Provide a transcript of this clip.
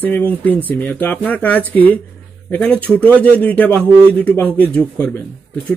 Semi এবং 3 semi. তো আপনার কাজ কি, এখানে ছোট যে দুইটা বাহু, ওই দুটো বাহুকে যোগ করবেন। তো ছোট